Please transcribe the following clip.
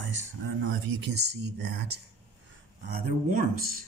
I don't know if you can see that. They're worms.